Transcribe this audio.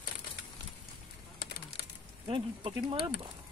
Yan, pakin mahaba.